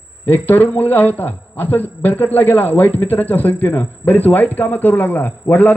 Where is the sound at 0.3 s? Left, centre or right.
Left.